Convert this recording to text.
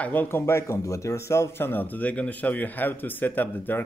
Hi, welcome back on Do It Yourself channel. Today I'm going to show you how to set up the dark